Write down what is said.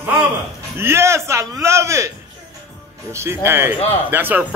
Mama. Yes, I love it. And she, hey, that's her.